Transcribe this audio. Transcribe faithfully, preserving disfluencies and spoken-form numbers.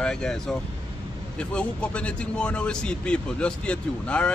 Alright guys, so if we hook up anything more now we see it, people, just stay tuned, alright?